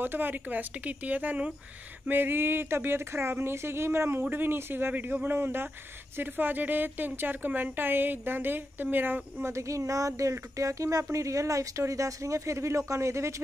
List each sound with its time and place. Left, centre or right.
0.0 s speech: right
2.0 s a woman's voice: right
9.5 s speech: right